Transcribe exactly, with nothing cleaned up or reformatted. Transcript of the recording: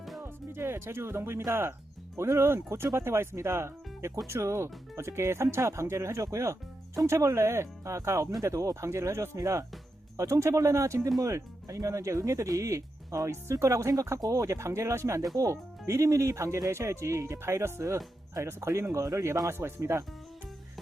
안녕하세요. 순비제 제주 농부입니다. 오늘은 고추밭에 와 있습니다. 고추 어저께 삼 차 방제를 해주었고요. 총채벌레가 없는데도 방제를 해주었습니다. 어, 총채벌레나 진딧물 아니면 이제 응애들이 어, 있을 거라고 생각하고 이제 방제를 하시면 안 되고 미리미리 방제를 하셔야지 이제 바이러스, 바이러스 걸리는 거를 예방할 수가 있습니다.